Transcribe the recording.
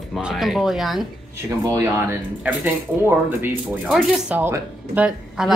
My chicken bouillon. Chicken bouillon and everything, or the beef bouillon. Or just salt. But I like.